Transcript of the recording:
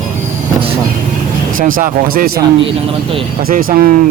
Isang sako kasi isang Lang naman to eh. Kasi isang